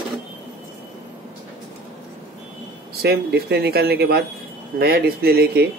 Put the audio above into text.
Same display निकालने के बाद नया डिस्प्ले लेके।